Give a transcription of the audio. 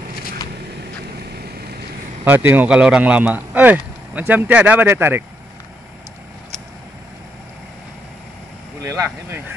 Oh, tengok kalau orang lama. Eh, macam tiada apa dia tarik. Bolehlah ini.